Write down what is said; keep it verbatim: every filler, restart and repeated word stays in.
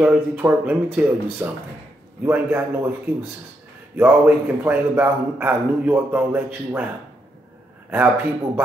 Jersey Twork, let me tell you something. You ain't got no excuses. You always complain about how New York don't let you rap. How people buy.